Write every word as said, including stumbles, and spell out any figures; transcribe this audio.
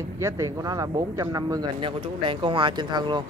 Giá tiền của nó là bốn trăm năm mươi nghìn nha cô chú, đang có hoa trên thân luôn.